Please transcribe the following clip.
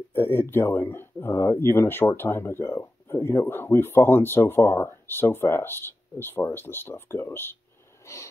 it going, even a short time ago. You know, we've fallen so far, so fast, as far as this stuff goes.